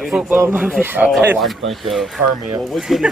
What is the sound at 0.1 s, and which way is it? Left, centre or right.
Speech, right.